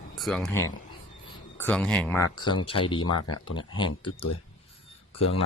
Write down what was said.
เครื่องแห้ง เครื่องแห้งมาก เครื่องใช้ดีมากเนี่ยตัวเนี้ยแห้งกึกเลย เครื่อง